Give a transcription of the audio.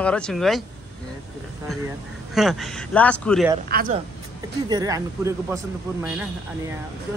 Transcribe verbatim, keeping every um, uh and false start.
नगर छिङ्गु है। लास्ट कुरे यार, आज यति धेरै हामी कुरेको बसन्तपुरमा होइन। अनि यहाँ।